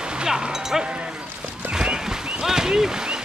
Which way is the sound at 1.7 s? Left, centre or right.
Centre.